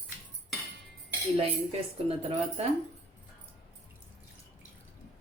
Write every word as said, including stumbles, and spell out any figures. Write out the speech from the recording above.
ఇలా ఎనిపేసుకున్న తర్వాత.